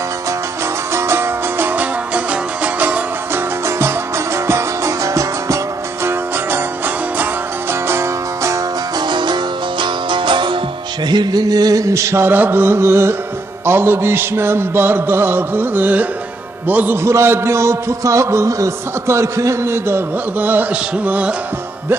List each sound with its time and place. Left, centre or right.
0.9 s music: right
3.7 s music: right
6.0 s music: right
9.0 s music: right
11.1 s a sound: right
12.3 s a man's voice: right
17.0 s a man's voice: right